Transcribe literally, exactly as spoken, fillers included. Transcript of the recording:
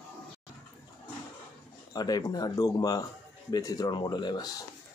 આ ટાઈપના ડોગમાં બેથી ત્રણ મોડલ આવ્યા છે.